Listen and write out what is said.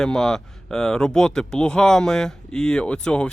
Роботи плугами і оцього.